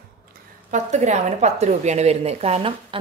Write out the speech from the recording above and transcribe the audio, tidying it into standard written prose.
10 ഗ്രാമിന് 10 രൂപയാണ് വരുന്നത്. കാരണം